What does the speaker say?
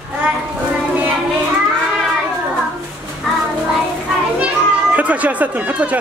حط فشاستهم، حط.